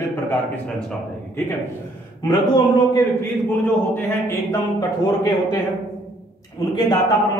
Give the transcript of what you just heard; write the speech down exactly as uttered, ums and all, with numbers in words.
प्रकार की संरचना हो जाएगी, ठीक है। मृदु अम्लों के विपरीत गुण जो होते हैं एकदम कठोर के होते हैं, उनके दाता।